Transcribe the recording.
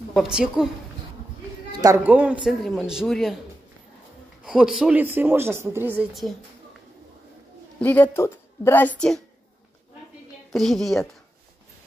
В аптеку в торговом центре Маньчжурия. Вход с улицы, можно снутри зайти. Лиля тут? Здрасте. Привет.